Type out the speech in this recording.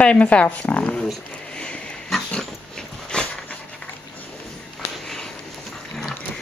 Same as Alf now.